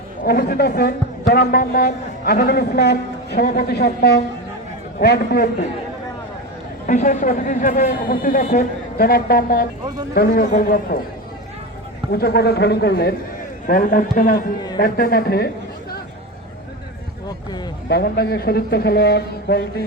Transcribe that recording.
উপস্থিত আছেন জনাব মোহাম্মদ আসাদুল ইসলাম, সভাপতি ৭ নং ওয়ার্ড বিএনপি। বিশেষ অতিথি হিসেবে উপস্থিত আছেন জনাব মোহাম্মদ দলীয় গোলরক্ষক। উঁচু করে ভলি করলেন, বল মধ্য মাঠে। বাগানবাগের সতীর্থ খেলোয়াড় বলটি।